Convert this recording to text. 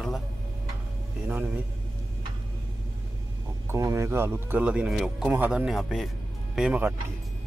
කරලා පේනවනේ මේ ඔක්කොම මේක අලුත් කරලා තියෙන. මේ ඔක්කොම හදන්නේ අපේම කට්ටිය.